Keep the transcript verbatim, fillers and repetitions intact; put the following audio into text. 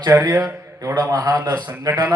आचार्य, एवढा महान संघटना.